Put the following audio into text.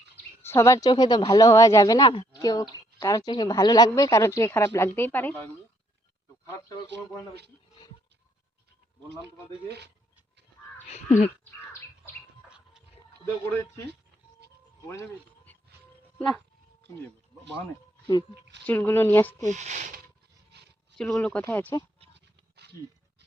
সবার চোখে তো ভালো হওয়া যাবে না, কেউ কারোর চোখে ভালো লাগবে, কারোর চোখে খারাপ লাগতেই পারে। লাগবে তো খারাপ টারাপ কোনো করে না বেশি, বললাম তোমাদেরকে। করে দিচ্ছি, পড়ে যাবি। না। বাহানে। চুলগুলো নিয়ে আসতে, চুলগুলো কোথায় আছে? কি?